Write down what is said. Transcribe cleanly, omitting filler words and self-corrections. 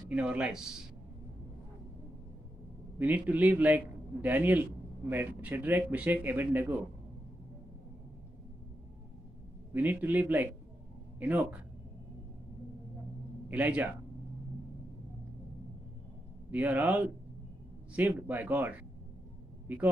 In our lives. We need to live like Daniel, Shadrach, Meshach, Abednego. We need to live like Enoch, Elijah. They are all saved by God. Because